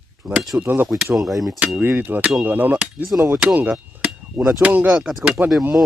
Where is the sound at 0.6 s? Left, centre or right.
Right.